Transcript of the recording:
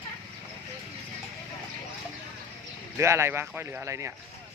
เหลืออะไรวะค่อยเหลืออะไรเนี่ย